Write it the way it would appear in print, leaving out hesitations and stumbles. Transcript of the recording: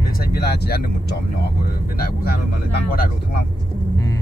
Bên Xanh Villa chỉ ăn được một chỏm nhỏ của bên Đại Quốc gia thôi mà lại băng qua đại lộ Thăng Long. Ừ.